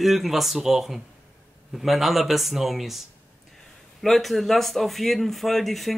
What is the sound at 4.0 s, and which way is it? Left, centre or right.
Speech, centre.